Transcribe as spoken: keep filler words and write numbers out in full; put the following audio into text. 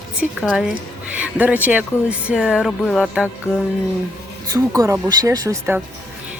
Цікаві. До речі, я колись е, робила так ем, цукор або ще щось так.